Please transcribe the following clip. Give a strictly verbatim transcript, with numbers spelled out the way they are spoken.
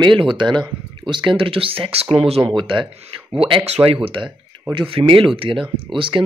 Mail होता है ना, उसके अंदर जो सेक्स क्रोमोसोम होता है वो एक्स वाई होता है, और जो फीमेल होती है ना उसके।